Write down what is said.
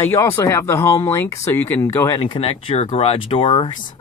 You also have the HomeLink, so you can go ahead and connect your garage doors.